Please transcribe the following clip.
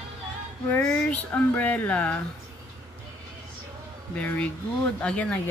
Where's umbrella? Very good. Again, again.